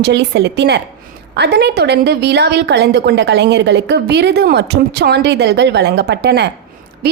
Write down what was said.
அஞ்சலி செலுத்தினர். அதனைத் தொடர்ந்து விழாவில் கலந்து கொண்ட கலைஞர்களுக்கு விருது மற்றும் சான்றிதழ்கள் வழங்கப்பட்டன.